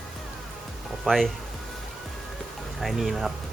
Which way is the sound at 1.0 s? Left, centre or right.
Centre.